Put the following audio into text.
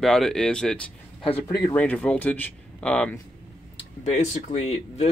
About it is it has a pretty good range of voltage. Basically,